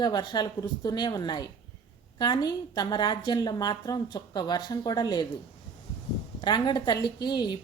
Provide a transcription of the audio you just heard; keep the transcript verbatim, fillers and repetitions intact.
వర్షాలు కురుస్తూనే ఉన్నాయి. కానీ తమ రాజ్యంలో మాత్రం చుక్క వర్షం కూడా లేదు. రంగడి తల్లికి.